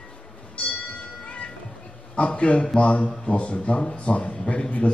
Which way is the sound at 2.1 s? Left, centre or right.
Left.